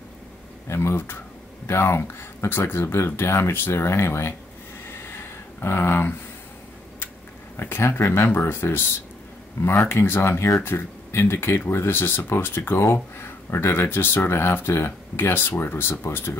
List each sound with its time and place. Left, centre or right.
0.7 s speech: left
4.9 s a sound: left
7.5 s speech: left